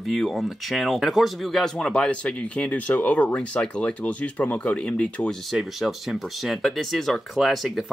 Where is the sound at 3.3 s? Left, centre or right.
Centre.